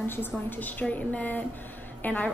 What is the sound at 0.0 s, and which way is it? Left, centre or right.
A woman's voice, left.